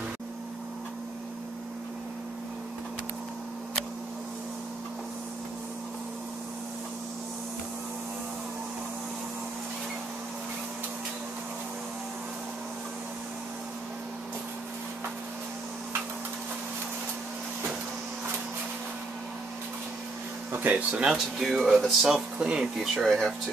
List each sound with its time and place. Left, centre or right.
20.5 s a sound: right
20.9 s speech: centre
22.0 s speech: centre
22.9 s speech: centre